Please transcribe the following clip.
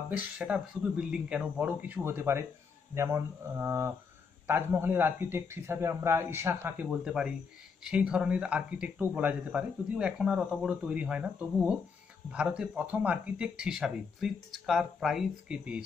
বেশ, সেটা শুধু বিল্ডিং কেন, বড় কিছু হতে পারে। যেমন তাজমহলের আর্কিটেক্ট হিসাবে আমরা ঈশা খাঁকে বলতে পারি, সেই ধরনের আর্কিটেক্টও বলা যেতে পারে। যদিও এখন আর অত বড় তৈরি হয় না, তবুও ভারতের প্রথম আর্কিটেক্ট হিসাবে প্রিৎজকার প্রাইজ কে পেয়েছে?